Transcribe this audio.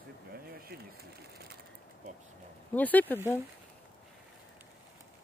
Они вообще не сыпят. Папа с мамой. Не сыпят, да?